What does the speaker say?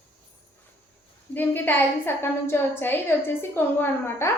దీనికి టాజిల్స్ అక్కడ నుంచే వచ్చాయి. ఇది వచ్చేసి కొంగు అనమాట.